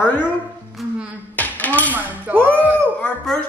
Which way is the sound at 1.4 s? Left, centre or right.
Left.